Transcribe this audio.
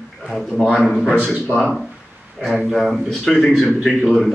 The mine and the process plant. And there's two things in particular to